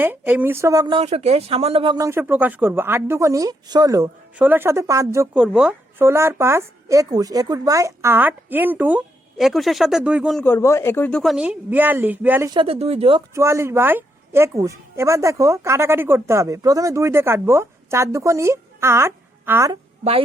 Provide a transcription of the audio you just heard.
এই মিশ্র ভগ্নাংশকে সামান্য ভগ্নাংশে প্রকাশ করব। 8 দুগুণি 16, 16-র সাথে 5 যোগ করব, 16 আর 5 21, 21 বাই 8 ইন্টু 21-এর সাথে 2 গুণ করব, 21 দুগুণি 42, 42-এর সাথে 2 যোগ 44 বাই 21। এবার দেখো কাটাকাটি করতে হবে। প্রথমে 2 দিয়ে কাটবো, 4 দুগুণি 8 আর।